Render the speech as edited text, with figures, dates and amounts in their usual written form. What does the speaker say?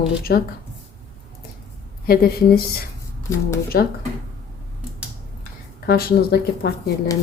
Olacak? Hedefiniz ne olacak? Karşınızdaki partnerleriniz.